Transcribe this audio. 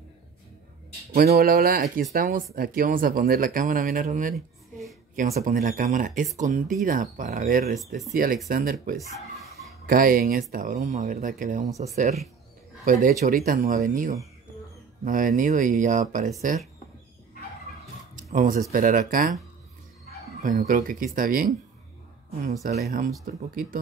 Bueno, hola, hola, aquí estamos. Aquí vamos a poner la cámara, mira, Rosemary. Sí. Aquí vamos a poner la cámara escondida para ver si Alexander pues cae en esta broma, ¿verdad? Que le vamos a hacer. Pues de hecho ahorita no ha venido. No ha venido y ya va a aparecer. Vamos a esperar acá. Bueno, creo que aquí está bien. Nos alejamos otro poquito.